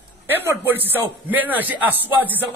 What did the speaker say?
E mòd politik sa yo melanje a swadizan.